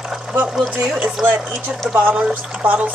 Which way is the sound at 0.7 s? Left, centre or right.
Right.